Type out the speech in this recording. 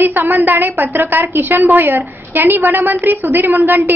संबंधाने पत्रकार किशन भोयर यांनी वनमंत्री सुधीर मुनगंटीवार.